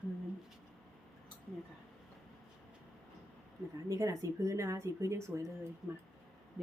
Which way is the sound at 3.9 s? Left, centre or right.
Right.